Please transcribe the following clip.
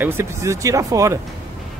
Aí você precisa tirar fora.